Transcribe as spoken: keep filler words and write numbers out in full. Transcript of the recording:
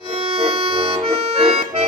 (no speech)